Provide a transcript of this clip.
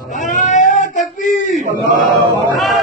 نعرہ تکبیر۔